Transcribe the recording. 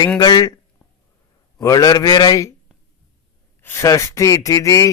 திங்கள் வளர்பிறை சஷ்டி திதி.